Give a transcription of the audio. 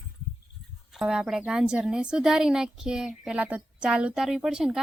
હવે આપણે ગાજરને સુધારી નાખીએ. પહેલાં તો ચાલ ઉતારવી પડશે ને.